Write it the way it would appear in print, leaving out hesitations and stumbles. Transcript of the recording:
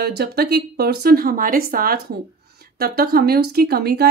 जब तक एक पर्सन हमारे साथ हो तब तक हमें उसकी कमी का